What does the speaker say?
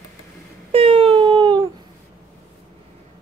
Boo.